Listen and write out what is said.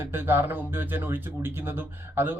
കാറിന് മുമ്പിൽ വെച്ച് തന്നെ ഒഴിച്ച് കുടിക്കുന്നതും അത്.